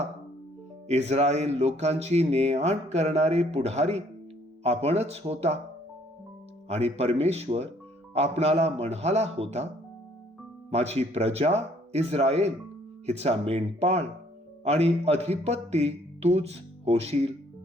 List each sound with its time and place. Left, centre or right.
0.9 s speech: right
6.7 s speech: right
10.7 s speech: right